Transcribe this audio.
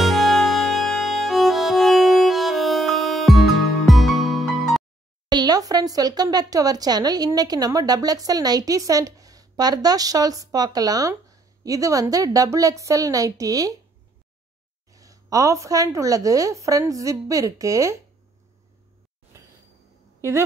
Hello friends, welcome back to our channel. இன்னைக்கு நம்ம double XL nighties and purdah shawls பார்க்கலாம். இது வந்து double XL nightie, off hand உள்ளது, ஃப்ரண்ட் zip இருக்கு. இது.